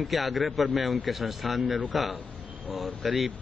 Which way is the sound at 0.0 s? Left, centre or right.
Centre.